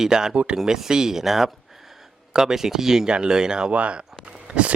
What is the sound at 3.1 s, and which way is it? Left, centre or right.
Speech, right.